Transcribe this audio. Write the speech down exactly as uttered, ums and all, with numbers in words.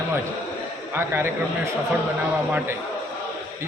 તેમજ આ કાર્યક્રમને સફળ બનાવવા માટે.